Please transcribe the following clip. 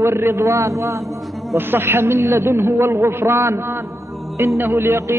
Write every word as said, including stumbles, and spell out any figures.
والرضوان، والصفح من لدنه والغفران. إنه اليقين.